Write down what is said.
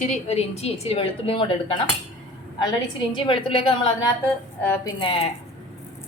ഇച്ചിരി ഒരു ഇഞ്ചി, ഇച്ചിരി വെളുത്തുള്ളിയും കൂടെ എടുക്കണം. ആൾറെഡി ഇച്ചിരി ഇഞ്ചി വെളുത്തുള്ളിയൊക്കെ നമ്മൾ അതിനകത്ത് പിന്നെ.